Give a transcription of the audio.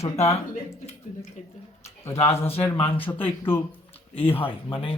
মাংসটা, রাজহাঁসের মাংস তো একটু ই হয়, মানে।